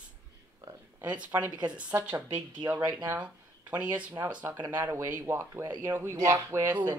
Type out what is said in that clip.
But And it's funny because it's such a big deal right now. 20 years from now, it's not going to matter where you walked with, you know, who you walked with.